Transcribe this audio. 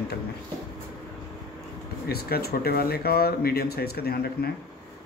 में। तो इसका छोटे वाले का और मीडियम साइज़ का ध्यान रखना है।